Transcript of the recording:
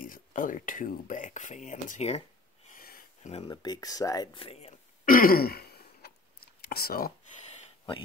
These other two back fans here, and then the big side fan. So, let